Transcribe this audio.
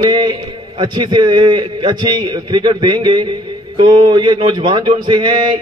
अच्छी से अच्छी क्रिकेट देंगे। तो ये नौजवान जो उनसे हैं।